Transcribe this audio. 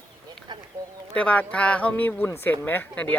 แต่ว่าถ้าเฮามีวุ้นเส้นไหมนาเดีย